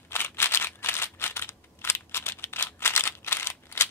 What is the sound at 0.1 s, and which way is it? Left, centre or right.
Scissors, left.